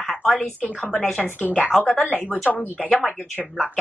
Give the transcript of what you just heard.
係 oily skin combination skin 嘅，我覺得你會中意嘅，因為完全唔立嘅。